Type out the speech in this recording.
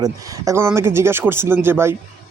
এখন অনেকে জিজ্ঞাসা করছিলেন যে ভাই,